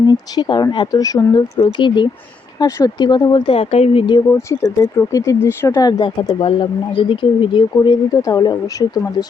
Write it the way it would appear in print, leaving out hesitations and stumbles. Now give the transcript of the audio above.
নিচ্ছি, কারণ এত সুন্দর প্রকৃতি। আর সত্যি কথা বলতে একাই ভিডিও করছি তো, তাই প্রকৃতির দৃশ্যটা আর দেখাতে পারলাম না। যদি কেউ ভিডিও করিয়ে দিত তাহলে অবশ্যই তোমাদের।